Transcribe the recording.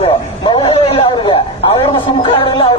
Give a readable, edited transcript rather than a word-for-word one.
Mobile ಇಲ್ಲ ಅವ್ರಿಗೆ, ಅವ್ರದ್ದು ಸಿಮ್ ಕಾರ್ಡ್ ಇಲ್ಲ.